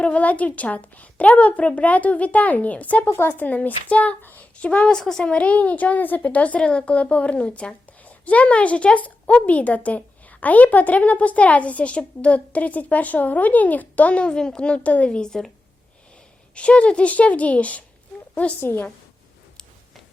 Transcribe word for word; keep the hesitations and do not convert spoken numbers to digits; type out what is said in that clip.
Провела дівчат. Треба прибрати у вітальні, все покласти на місця, щоб мама з Хосе Марією нічого не запідозрили, коли повернуться. Вже майже час обідати, а їй потрібно постаратися, щоб до тридцять першого грудня ніхто не увімкнув телевізор. Що тут іще вдієш? Лусія.